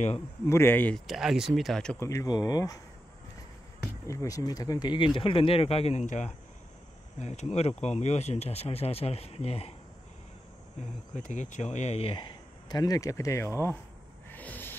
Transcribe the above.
물에 쫙 있습니다. 조금 일부 있습니다. 그러니까 이게 이제 흘러내려가기는 이제 좀 어렵고, 뭐, 요것이 이제 살살살, 예, 그거 되겠죠. 예. 다른 데는 깨끗해요.